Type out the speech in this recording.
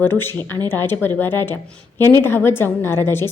ऋषी आणि राजपरिवार राजा यांनी धावत जाऊन नारदाचे.